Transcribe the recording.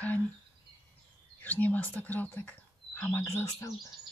Kochani, już nie ma stokrotek. Hamak został.